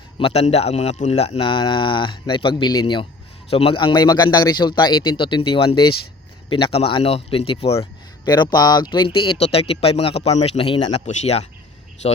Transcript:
Matanda ang mga punla na naipagbili nyo. So ang may magandang resulta 18 to 21 days, pinakamaano 24. Pero pag 28 to 35 mga ka-farmers, mahina na po siya. So